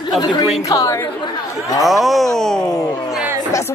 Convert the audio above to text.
Of the green card. Oh. Yes. That's